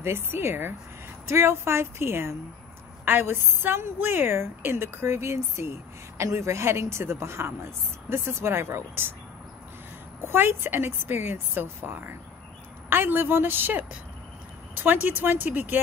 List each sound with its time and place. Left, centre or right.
0.0 s a woman's voice: right
10.2 s speech: right